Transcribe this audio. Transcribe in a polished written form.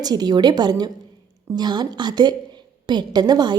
ചിരിയോടെ പറഞ്ഞു. ഞാൻ അത് പെട്ടെന്ന്.